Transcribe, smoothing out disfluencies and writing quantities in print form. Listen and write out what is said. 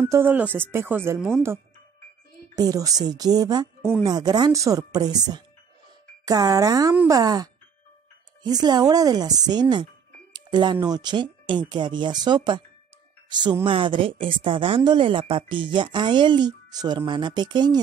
Todos los espejos del mundo. Pero se lleva una gran sorpresa. ¡Caramba! Es la hora de la cena, la noche en que había sopa. Su madre está dándole la papilla a Eli, su hermana pequeña.